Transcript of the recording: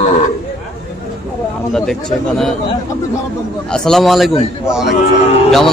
আমরা দেখছি এখানে। আসসালামু আলাইকুম, কেমন?